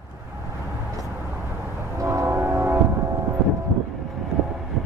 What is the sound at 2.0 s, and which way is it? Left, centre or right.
Train, right.